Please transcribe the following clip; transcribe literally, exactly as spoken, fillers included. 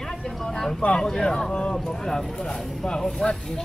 两百块钱，哦，无过来，无过来，两百块。